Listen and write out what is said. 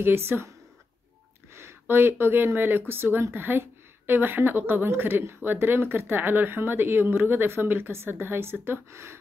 Dhigayso oy ogeen meelay ku sugan tahay, ay waxna u qaban karin. Waa dareemi kartaa calool xumada iyo murugada familkaas hadda haysato.